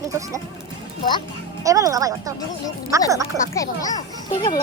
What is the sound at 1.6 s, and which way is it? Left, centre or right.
Speech, centre.